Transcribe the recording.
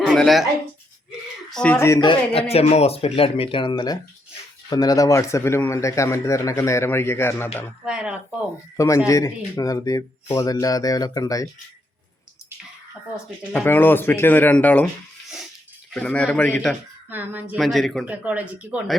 ഇന്നലെ ഷിജിന്റെ അച്ഛമ്മ ഹോസ്പിറ്റലിൽ അഡ്മിറ്റ് ആണ് ഇന്നലെ. അപ്പം ഇന്നലെ അതാ വാട്സപ്പിലും എന്റെ കമൻറ്റ് തരാനൊക്കെ നേരം വൈകിയ കാരണം അതാണ്. വയറിളക്കവും. ഇപ്പം മഞ്ചേരി നിർത്തി ബോധമില്ലാതെ അതേപോലൊക്കെ ഉണ്ടായി. അപ്പൊ ഹോസ്പിറ്റലിൽ. അപ്പം ഞങ്ങൾ ഹോസ്പിറ്റലിൽ നിന്ന് രണ്ടാളും പിന്നെ നേരം വൈകിട്ടാ മഞ്ചേരി കൊണ്ട്. കോളേജിക്ക്.